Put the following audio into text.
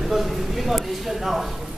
Because if you click on register now,